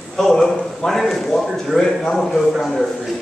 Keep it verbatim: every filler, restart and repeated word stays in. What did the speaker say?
Hello, my name is Walker Druitt, and I'm a co-founder of Free.